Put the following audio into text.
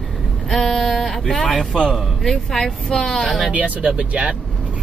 Apa? Revival. Revival. Karena dia sudah bejat.